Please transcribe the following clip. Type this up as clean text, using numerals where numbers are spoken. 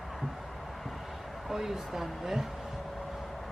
O yüzden de.